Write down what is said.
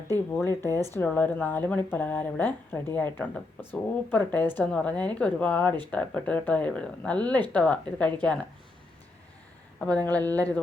അടിപൊളി ടേസ്റ്റിലുള്ള ഒരു 4 മണി പലഹാരം ഇവിടെ റെഡിയായിട്ടുണ്ട്. സൂപ്പർ ടേസ്റ്റെന്ന് പറഞ്ഞാൽ എനിക്ക് ഒരുപാട് ഇഷ്ടപ്പെട്ടു കേട്ടോ. നല്ല ഇഷ്ടമാണ് ഇത് കഴിക്കാൻ. അപ്പോൾ നിങ്ങളെല്ലാവരും ഇത്.